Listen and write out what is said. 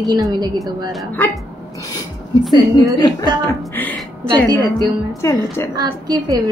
ना मिलेगी दोबारा। हट। सेन्योरिटा गाती रहती हूँ मैं। चलो चलो। आपकी फेवरेट।